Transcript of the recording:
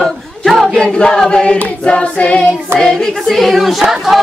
Ջոգենք լավերից ասենք, սևիկ սիրուն շատ։